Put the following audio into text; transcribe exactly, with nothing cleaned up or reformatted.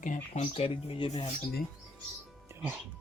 કે ફોન કરી જોઈએ ભાઈ આપણે.